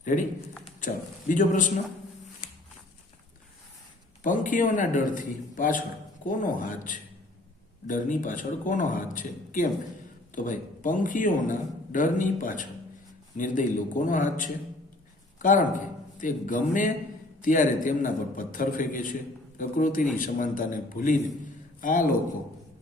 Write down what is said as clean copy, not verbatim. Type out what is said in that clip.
Ready? ચાલો, બીજો પ્રશ્ન. પંખીઓના ડરથી પાછળ કોનો હાથ છે? ડરની પાછળ કોનો હાથ છે? કેમ? તો ભાઈ, પંખીઓના ડરની પાછળ નિર્દય લોકોનો હાથ છે, કારણ કે તે ગમે ત્યારે તેમના પર પથ્થર ફેંકે છે. પ્રકૃતિની સમાનતાને ભૂલીને આ લોકો.